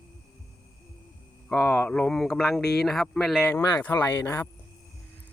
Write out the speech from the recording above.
ก็ลมกำลังดีนะครับ ไม่แรงมากเท่าไหร่นะครับ